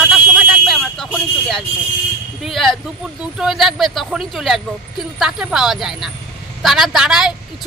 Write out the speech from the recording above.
12টার সময় ডাকবে, আমরা তখনই চলে আসবো। দুপুর 2টোয় ডাকবে, তখনই চলে আসবো, কিন্তু তাকে পাওয়া যায় না। তারা দাঁড়ায় কিছু।